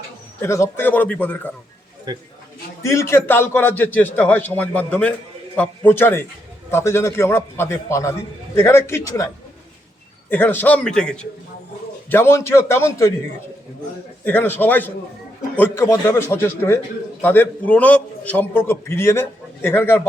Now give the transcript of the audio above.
এটা সব থেকে বড় বিপদের কারণ। তিলকে তাল করার যে চেষ্টা হয় সমাজ মাধ্যমে বা প্রচারে, তাতে যেন কি আমরা ফাঁদে পানা দিই। এখানে কিচ্ছু নাই, এখানে সব মিটে গেছে, যেমন ছিল তেমন তৈরি হয়ে গেছে। এখানে সবাই ঐক্যবদ্ধভাবে সচেষ্ট হয়ে তাদের পুরনো সম্পর্ক ফিরিয়ে এনে এখানকার।